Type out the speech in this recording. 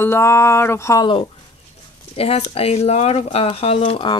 Lot of holo. It has a lot of holo.